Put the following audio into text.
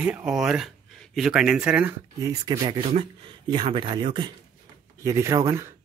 और ये जो कंडेंसर है ना, ये इसके ब्रैकेटों में यहाँ बैठा लिया। ओके, ये दिख रहा होगा ना।